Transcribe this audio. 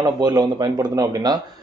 போரில் வந்து பயன்படுத்தணும் அப்படின்னா.